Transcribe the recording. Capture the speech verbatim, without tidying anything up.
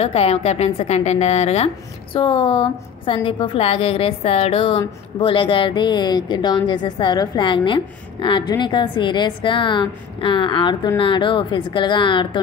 Captaincy కంటెండర్గా. So Sandeep flag ఎగరేస్తాడు, బోలే గారిది down చేసేస్తారు ఫ్లాగ్ని. అర్జున్ ఇక సీరియస్గా ఆడుతున్నాడు, ఫిజికల్గా ఆడుతున్నాడు.